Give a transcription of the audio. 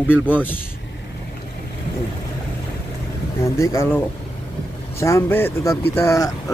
Mobil bos. Nanti kalau sampai tetap kita.